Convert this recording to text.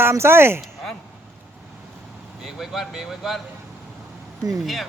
ามไส้ เบรกไว้ก่อน เบรกไว้ก่อน แห้ง